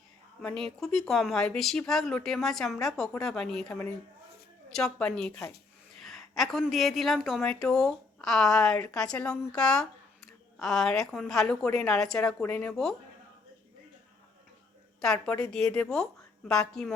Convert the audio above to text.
মানে খুবই কম হয়। বেশিরভাগ লোটে মাছ আমরা পকোড়া বানিয়ে খাই, মানে চপ বানিয়ে খাই। এখন দিয়ে দিলাম টমেটো আর কাঁচা লঙ্কা, আর এখন ভালো করে নাড়াচাড়া করে নেব। তারপরে দিয়ে দেব বাকি।